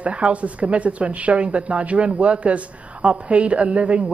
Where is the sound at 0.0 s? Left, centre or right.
Right.